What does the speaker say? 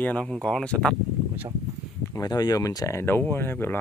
Nó không có, nó sẽ tắt rồi xong. Vậy thôi giờ mình sẽ đấu theo kiểu là.